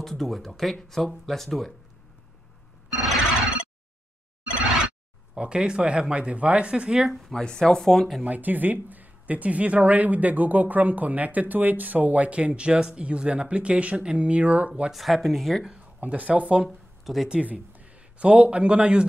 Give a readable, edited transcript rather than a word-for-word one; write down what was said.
To do it, okay? So let's do it. Okay, so I have my devices here, my cell phone and my TV. The TV is already with the Google Chrome connected to it, so I can just use an application and mirror what's happening here on the cell phone to the TV. So I'm gonna use